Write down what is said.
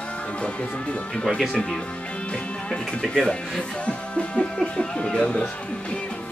En cualquier sentido. En cualquier sentido. El que te queda. Me quedan dos.